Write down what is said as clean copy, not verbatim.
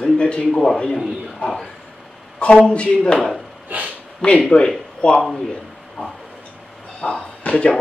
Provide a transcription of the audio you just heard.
应该听过了，很有名啊。空心的人面对荒原啊，就讲。